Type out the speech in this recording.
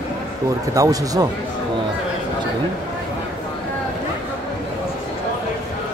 또 이렇게 나오셔서 지금.